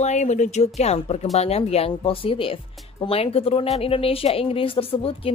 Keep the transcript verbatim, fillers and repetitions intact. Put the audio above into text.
Mulai menunjukkan perkembangan yang positif. Pemain keturunan Indonesia Inggris tersebut kini